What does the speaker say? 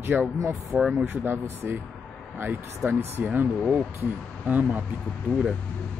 De alguma forma ajudar você aí que está iniciando ou que ama a apicultura.